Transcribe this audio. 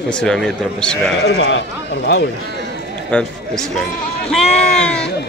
1700 درهم باش تباع. 4 وين؟ 1700.